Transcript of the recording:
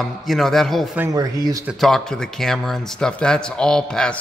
You know, that whole thing where he used to talk to the camera and stuff, that's all past.